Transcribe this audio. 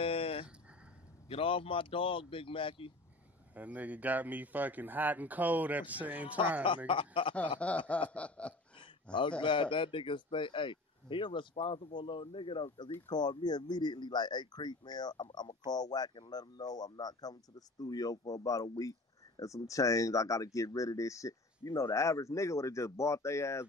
Man, get off my dog, Big Mackie. That nigga got me fucking hot and cold at the same time, nigga. I'm glad that nigga stay. Hey, he a responsible little nigga though, cause he called me immediately like, "Hey, Creep, man, I'm gonna call Wack and let him know I'm not coming to the studio for about a week and some change. I gotta get rid of this shit." You know, the average nigga would have just bought their ass.